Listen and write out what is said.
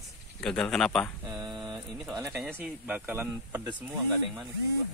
Gagal kenapa? Ini soalnya kayaknya sih bakalan pedes semua, nggak ada yang manis nih buahnya.